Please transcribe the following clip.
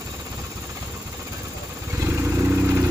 (no speech)